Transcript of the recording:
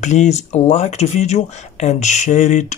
Please like the video and share it.